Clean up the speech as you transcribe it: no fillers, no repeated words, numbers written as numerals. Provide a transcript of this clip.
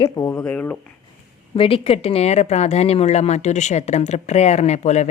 പോവുകയുള്ളൂ. വെടിക്കെട്ടിനേറെ പ്രാധാന്യമുള്ള മറ്റൊരു ക്ഷേത്രം തൃപ്രയാറിനെ പോലെ.